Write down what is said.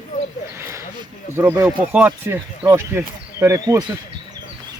Зробив походці, трошки перекусить.